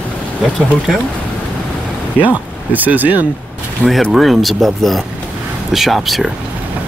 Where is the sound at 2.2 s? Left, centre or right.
Right.